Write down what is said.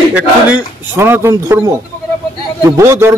Actually সনাতন ধর্ম, bo dhormo.